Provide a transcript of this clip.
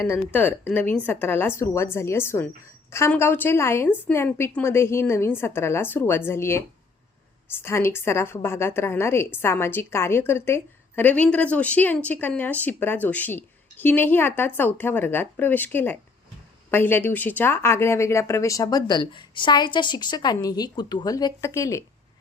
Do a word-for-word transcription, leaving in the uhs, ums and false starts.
नंतर नवीन सत्राला सुरुवात झाली असून खामगावचे लायन्स ज्ञानपीठमध्येही नवीन सत्राला सुरुवात झाली आहे. स्थानिक सराफ भागात राहणारे सामाजिक कार्यकर्ते रवींद्र जोशी यांची कन्या शिप्रा जोशी हिनेही आता चौथ्या वर्गात प्रवेश केलाय. पहिल्या दिवशीच्या आगळ्या वेगळ्या प्रवेशाबद्दल शाळेच्या शिक्षकांनीही कुतूहल व्यक्त केले.